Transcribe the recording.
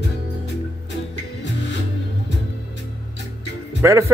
Matter of